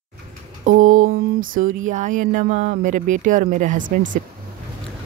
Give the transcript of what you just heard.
ओम सूर्याय नमः। मेरे बेटे और मेरे हस्बैंड से।